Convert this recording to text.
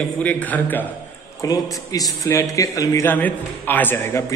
पूरे घर का क्लोथ इस फ्लैट के अलमीरा में आ जाएगा।